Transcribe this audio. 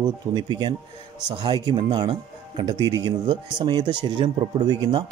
തോന്നിപ്പിക്കാൻ സഹായിക്കുമെന്നാണ് കണ്ടെത്തിയിരിക്കുന്നത്. ഈ സമയത്ത് ശരീരം പുറപ്പെടുവിക്കുന്ന